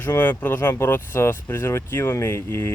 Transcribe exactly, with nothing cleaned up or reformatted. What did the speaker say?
Мы продолжаем бороться с презервативами и.